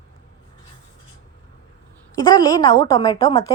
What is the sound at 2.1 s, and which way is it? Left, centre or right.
A woman's voice, centre.